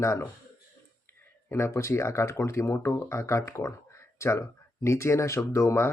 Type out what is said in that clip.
નાનો, એના પછી આ કાટકોણથી મોટો, આ કાટકોણ. ચાલો, નીચેના શબ્દોમાં.